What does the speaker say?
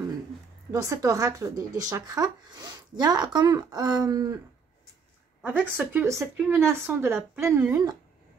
Dans cet oracle des chakras, il y a comme, avec cette culmination de la pleine lune,